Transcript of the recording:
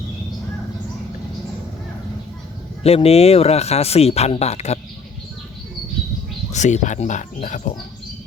เล่มนี้ราคา 4,000 บาทครับ 4,000 บาทนะครับผม